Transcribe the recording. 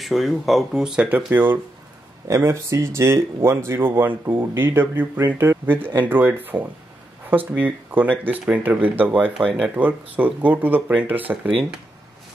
Show you how to set up your MFC-J1012DW printer with Android phone. First we connect this printer with the Wi-Fi network. So go to the printer screen.